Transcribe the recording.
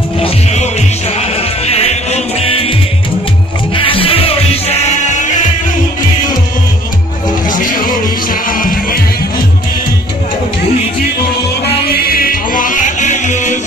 Àṣẹ òrìṣà ẹnu mi. Àṣẹ òrìṣà ẹnu mi o. Àṣẹ òrìṣà ẹnu mi. Èyí tí mo bá wí àwọn ẹlẹ́yẹ.